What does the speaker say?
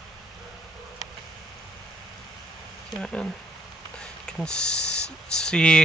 You can see